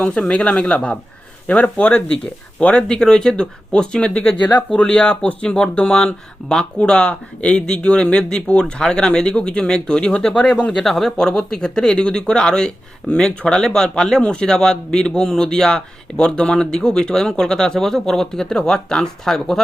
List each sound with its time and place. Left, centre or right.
0.0 s speech: centre